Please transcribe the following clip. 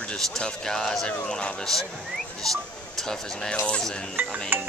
We're just tough guys, every one of us, just tough as nails, and I mean,